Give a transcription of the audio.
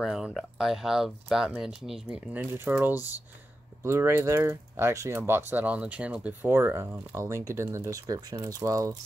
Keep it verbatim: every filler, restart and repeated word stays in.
Round. I have Batman Teenage Mutant Ninja Turtles Blu-ray there. I actually unboxed that on the channel before. Um, I'll link it in the description as well.